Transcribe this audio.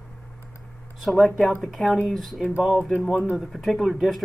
Select out the counties involved in one of the particular districts.